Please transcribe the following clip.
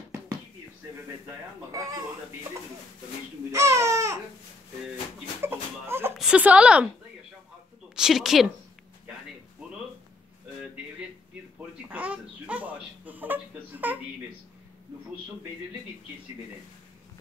Hukuki bir sebebe dayanmadan ki o da bellidir hukukta meşru müdafaa hakkı gibi konulardır. Sus oğlum. Yaşam hakkı Çirkin. Yani bunu devlet bir politikası, sürü bağışıklığı politikası dediğimiz nüfusun belirli bir kesimini.